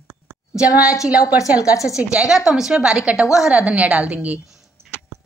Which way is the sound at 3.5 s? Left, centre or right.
Right.